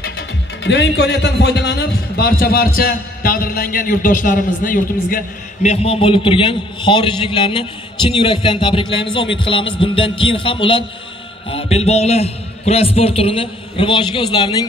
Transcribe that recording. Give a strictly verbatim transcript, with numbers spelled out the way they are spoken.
Demak, imkoniyatdan foydalanib barcha barcha taqdirlangan yurtdoshlarimizni, yurtimizga mehmon bo'lib turgan xorijliklarni chin yurakdan tabriklaymiz. Umid qilamiz, bundan keyin ham ular belbog'li kurash sport turini rivojiga o'zlarining.